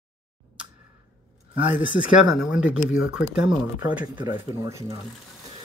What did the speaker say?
Hi, this is Kevin. I wanted to give you a quick demo of a project that I've been working on.